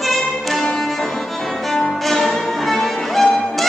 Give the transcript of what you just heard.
(no speech)